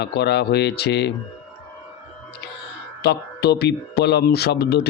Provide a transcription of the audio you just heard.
করা হয়েছে। তক্তপিপ্পলম শব্দটি।